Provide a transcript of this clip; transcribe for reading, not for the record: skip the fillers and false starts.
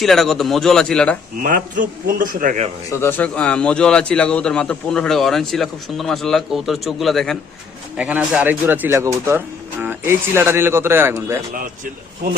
চিলাটা কত? মজুওয়ালা চিলাটা? মাত্র 1500 টাকা ভাই। তো দর্শক, মজুওয়ালা চিলা কবুতর মাত্র 1500 টাকা। অরেঞ্জ চিলা খুব সুন্দর মাশাআল্লাহ, কবুতর চোখগুলো দেখেন। এখানে আছে আরেক জোড়া চিলা কবুতর। এই চিলাটা নিলে কত টাকা রাখবেন ভাই? লাল চিলা।